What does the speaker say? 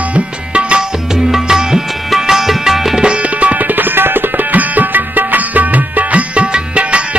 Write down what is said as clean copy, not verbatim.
(no speech)